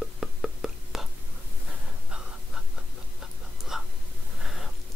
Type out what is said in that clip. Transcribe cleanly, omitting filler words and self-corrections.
P, L, L, L, L.